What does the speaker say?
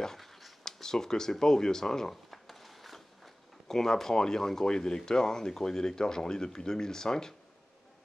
Sauf que c'est pas au vieux singe qu'on apprend à lire un courrier des lecteurs. Hein. Des courriers des lecteurs, j'en lis depuis 2005.